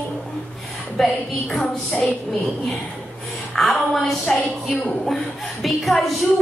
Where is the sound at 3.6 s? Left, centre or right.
Centre.